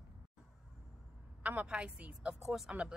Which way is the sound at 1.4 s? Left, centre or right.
Right.